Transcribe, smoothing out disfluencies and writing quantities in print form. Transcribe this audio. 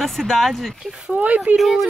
Da cidade. Que foi, Pirulho?